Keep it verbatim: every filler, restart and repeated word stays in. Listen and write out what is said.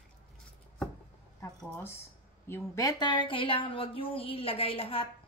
Tapos, yung better, kailangan wag yung ilagay lahat.